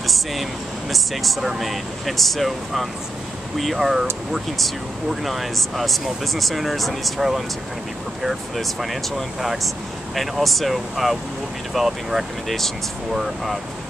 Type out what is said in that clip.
The same mistakes that are made. And so we are working to organize small business owners in East Harlem to kind of be prepared for those financial impacts. And also we will be developing recommendations for